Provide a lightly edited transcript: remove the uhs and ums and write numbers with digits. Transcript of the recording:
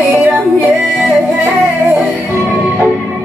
Yeah.